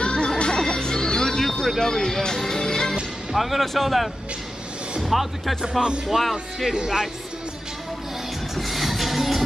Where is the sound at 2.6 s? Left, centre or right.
Left.